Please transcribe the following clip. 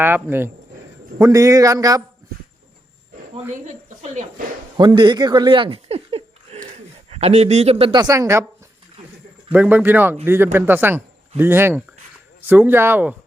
บนี่ หุ่นดีคือกันครับ คนนี้คือคนเลี้ยง หุ่นดีคือคนเลี้ยง อันนี้ดีจนเป็นตาสั่งครับ เบิงเบิงพี่น้อง ดีจนเป็นตาสั่งดีแห้ง สูงยาว